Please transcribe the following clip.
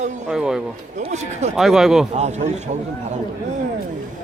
아이고 아이고. 아이고 아이고. 아, 저기서 바람.